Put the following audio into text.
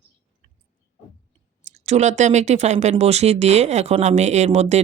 চুলাতে আমি একটি ফ্রাইং প্যান বসিয়ে দিয়ে এখন আমি এর মধ্যে